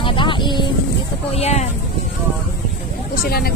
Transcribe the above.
Mga daing. Dito po yan. Dito sila.